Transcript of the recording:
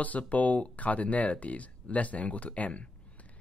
Possible cardinalities less than or equal to m.